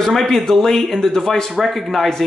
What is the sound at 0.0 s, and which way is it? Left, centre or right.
Speech, centre.